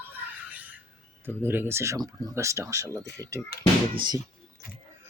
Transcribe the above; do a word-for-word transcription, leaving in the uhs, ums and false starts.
তো ধরে গেছে সম্পূর্ণ গাছটা মাশাআল্লাহ। দেখে একটু ঘুরে দিছি।